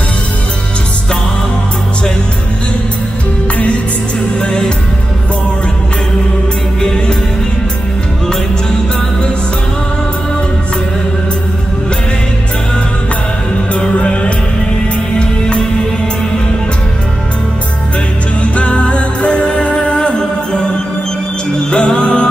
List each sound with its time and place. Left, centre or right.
4.4 s music: centre
6.8 s music: centre
13.7 s music: left
18.4 s music: left
21.6 s music: left